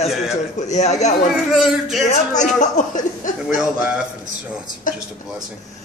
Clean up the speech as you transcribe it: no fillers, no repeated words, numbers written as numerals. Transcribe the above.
Yeah, I got one. Yep, I got one. And we all laugh, and so it's just a blessing.